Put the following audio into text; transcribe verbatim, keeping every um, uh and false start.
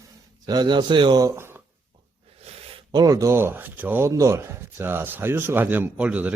자, 안녕하세요. 오늘도 좋은 돌, 자, 사유석 한 점 올려드리겠습니다.